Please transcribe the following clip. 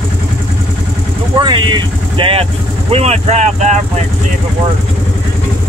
But we're going to use Dad's. We want to try out that winch, see if it works.